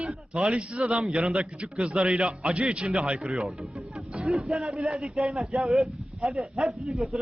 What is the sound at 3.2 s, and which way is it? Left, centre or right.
A man's voice, centre.